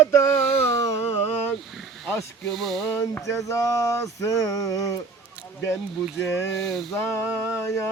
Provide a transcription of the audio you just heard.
Aşkımın cezası, ben bu cezaya.